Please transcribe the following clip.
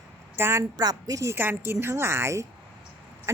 การปรับวิธีการกินทั้งหลาย